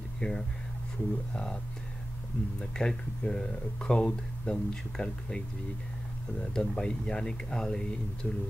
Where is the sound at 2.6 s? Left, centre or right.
Centre.